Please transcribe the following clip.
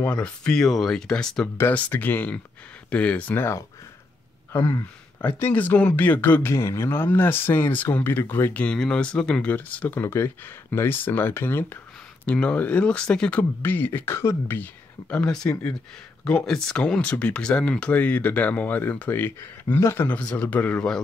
Want to feel like that's the best game there is now. I think it's going to be a good game. You know, I'm not saying it's going to be the great game. You know, it's looking good. It's looking okay. Nice, in my opinion. You know, it looks like it could be. It could be. I'm not saying it's going to be, because I didn't play the demo. I didn't play nothing of Zelda Breath of the Wild.